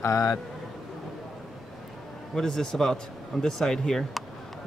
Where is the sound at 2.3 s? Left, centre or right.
Centre.